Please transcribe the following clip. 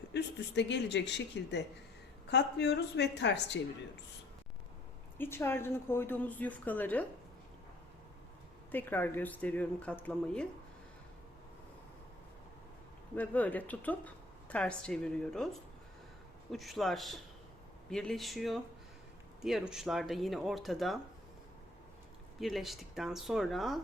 Üst üste gelecek şekilde katlıyoruz ve ters çeviriyoruz. İç harcını koyduğumuz yufkaları tekrar gösteriyorum katlamayı. Ve böyle tutup ters çeviriyoruz. Uçlar birleşiyor. Diğer uçlar da yine ortada birleştikten sonra.